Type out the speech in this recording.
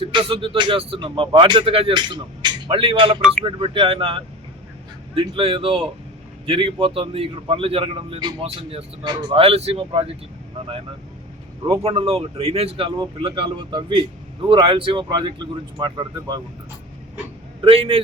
చిత్తశుద్ధితో చేస్తున్నాం, మా బాధ్యతగా చేస్తున్నాం. మళ్ళీ ఇవాళ ప్రెస్ మీట్ పెట్టి ఆయన దీంట్లో ఏదో జరిగిపోతుంది, ఇక్కడ పనులు జరగడం లేదు, మోసం చేస్తున్నారు, రాయలసీమ ప్రాజెక్టులు. ఆయన రోకొండలో ఒక డ్రైనేజ్ కాలువ, పిల్ల కాలువ తవ్వి నువ్వు రాయలసీమ ప్రాజెక్టుల గురించి మాట్లాడితే బాగుంటుంది. డ్రైనేజ్.